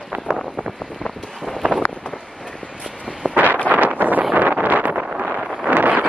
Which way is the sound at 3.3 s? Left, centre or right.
Right.